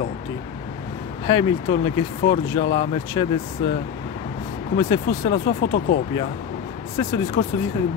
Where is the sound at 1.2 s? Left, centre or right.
Centre.